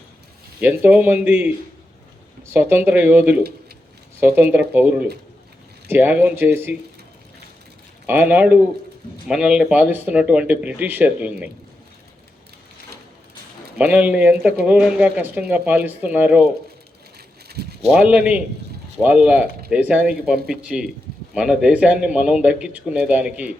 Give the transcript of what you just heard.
ఎంతోమంది స్వతంత్ర యోధులు, స్వతంత్ర పౌరులు త్యాగం చేసి ఆనాడు మనల్ని పాలిస్తున్నటువంటి బ్రిటిషర్లని, మనల్ని ఎంత క్రూరంగా కష్టంగా పాలిస్తున్నారో వాళ్ళని వాళ్ళ దేశానికి పంపించి మన దేశాన్ని మనం దక్కించుకునేదానికి.